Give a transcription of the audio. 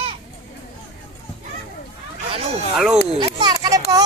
Halo. Lempar ke depo.